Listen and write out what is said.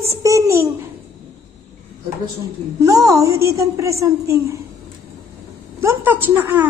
Spinning. I press something. No, you didn't press something. Don't touch na ah.